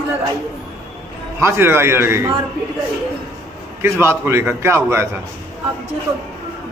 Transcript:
लगाई है। फांसी लगाई है लड़के की? मारपीट करी है। किस बात को लेकर, क्या हुआ ऐसा? अब जो तो।